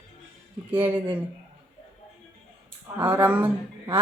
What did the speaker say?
ಕೇಳಿದ್ದೀನಿ ಅವರಮ್ಮನ.